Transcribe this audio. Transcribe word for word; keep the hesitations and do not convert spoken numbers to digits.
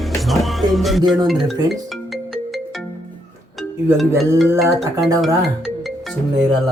ಮತ್ತೆ ಇನ್ನೊಂದು ಏನು ಅಂದರೆ ಫ್ರೆಂಡ್ಸ್, ಇವಾಗ ಇವೆಲ್ಲ ತಗೊಂಡವ್ರ ಸುಮ್ಮನೆ ಇರಲ್ಲ.